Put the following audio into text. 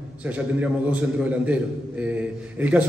O sea, ya tendríamos dos centrodelanteros. El caso